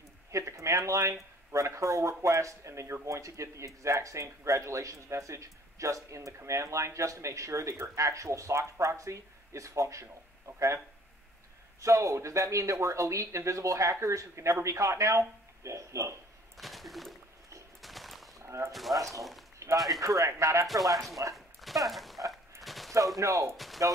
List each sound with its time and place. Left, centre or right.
0.3 s a sound: right
1.5 s speech: right
11.8 s speech: right
16.5 s bird: centre
18.4 s a sound: right
18.7 s speech: centre
19.6 s a sound: right
20.0 s speech: right
21.5 s dog: centre
22.6 s fusillade: centre
22.9 s speech: right
23.5 s speech: centre